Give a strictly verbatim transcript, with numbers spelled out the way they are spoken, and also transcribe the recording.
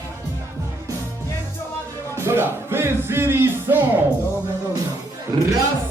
Dobra, wy jury są. Dobra, dobra. Raz.